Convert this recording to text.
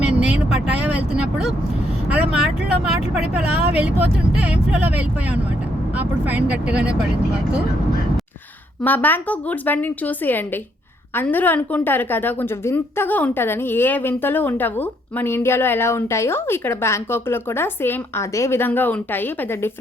నేను పట్టాయా వెళ్తున్నప్పుడు అలా మాటల్లో మాటలు పడిపోయి అలా వెళ్ళిపోతుంటే ఫ్లోలో వెళ్ళిపోయాం అనమాట. అప్పుడు ఫైన్ గట్టిగానే పడింది మాకు. మా బ్యాంకాక్ గూడ్స్ బండిని చూసేయండి. అందరూ అనుకుంటారు కదా కొంచెం వింతగా ఉంటుందని, ఏ వింతలు ఉండవు. మన ఇండియాలో ఎలా ఉంటాయో ఇక్కడ బ్యాంకాక్లో కూడా సేమ్ అదే విధంగా ఉంటాయి. పెద్ద డిఫరెన్స్.